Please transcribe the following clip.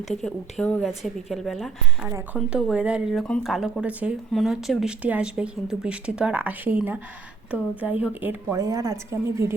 থেকে উঠেও গেছে বিকেলবেলা। আর এখন তো ওয়েদার এরকম কালো করেছে, মনে হচ্ছে বৃষ্টি আসবে, কিন্তু বৃষ্টি তো আর আসেই না। তো যাই হোক, এরপরে আর আজকে আমি ভিডিও।